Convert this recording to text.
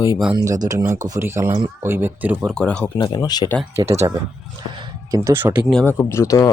বান, জাদুটনা, কুফরি কালাম ওই ব্যক্তির উপর করা হোক না কেন সেটা কেটে যাবে। কিন্তু সঠিক নিয়মে খুব দ্রুত।